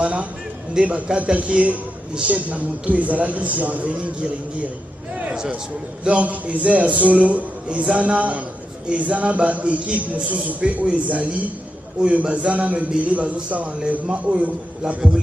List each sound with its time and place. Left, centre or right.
0.0 s a man's voice: right
6.0 s a man's voice: right